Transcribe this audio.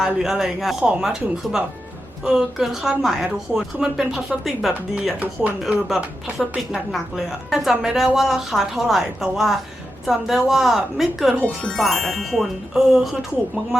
หรืออะไรเงี้ยของมาถึงคือแบบ เออเกินคาดหมายอะทุกคน คือมันเป็นพลาสติกแบบดีอะทุกคน เออแบบพลาสติกหนักๆเลยอะจำไม่ได้ว่าราคาเท่าไหร่ แต่ว่าจำได้ว่าไม่เกิน 60 บาทอะทุกคน เออคือถูกมากๆ